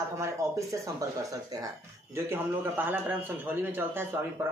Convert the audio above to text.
आप हमारे ऑफिस से संपर्क कर सकते हैं, जो कि हम लोगों का पहला ब्रांच संझौली में चलता है, स्वामी।